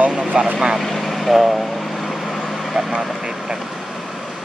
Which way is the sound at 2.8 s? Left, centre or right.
Centre.